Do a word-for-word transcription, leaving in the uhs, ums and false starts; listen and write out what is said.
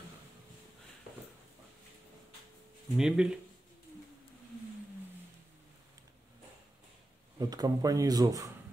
Мебель от компании ЗОВ.